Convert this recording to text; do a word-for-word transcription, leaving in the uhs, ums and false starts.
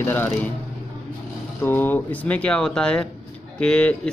इधर आ रही हैं। तो इसमें क्या होता है कि।